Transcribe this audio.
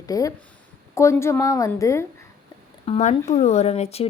கொஞ்சமாக வந்து மண்புழு உரம் வச்சு.